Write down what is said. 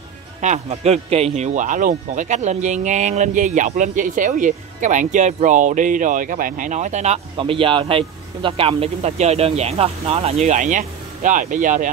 ha, và cực kỳ hiệu quả luôn. Còn cái cách lên dây ngang, lên dây dọc, lên dây xéo gì, các bạn chơi pro đi rồi các bạn hãy nói tới nó. Còn bây giờ thì chúng ta cầm để chúng ta chơi đơn giản thôi, nó là như vậy nhé. Rồi bây giờ thì.